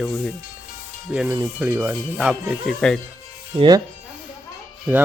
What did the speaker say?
એવું છે. બેનની ફળી વાંધો આપણે કે કંઈક હે.